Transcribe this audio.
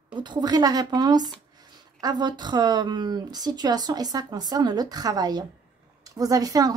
Vous trouverez la réponse à votre situation et ça concerne le travail. Vous avez fait un